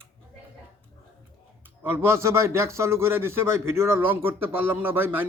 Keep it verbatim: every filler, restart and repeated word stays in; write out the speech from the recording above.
অল্প আছে ভাই, ডেক চালু করে দিছে ভাই, ভিডিওটা লং করতে পারলাম না ভাই।